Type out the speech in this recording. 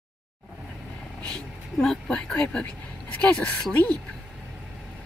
Quiet, quiet, puppy. This guy's asleep.